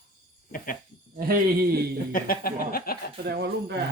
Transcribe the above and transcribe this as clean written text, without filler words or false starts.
เฮ้ย แสดงว่าลุ่มได้